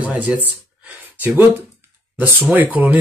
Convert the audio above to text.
Moja djeca. Gdje god da su moji kolonisti.